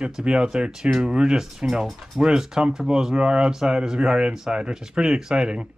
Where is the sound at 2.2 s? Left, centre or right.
Centre.